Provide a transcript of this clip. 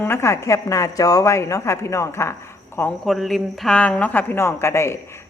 นะคะแคปหน้าจอไว้เนาะค่ะพี่น้องค่ะ ของคนริมทางเนาะค่ะพี่น้องก็ได้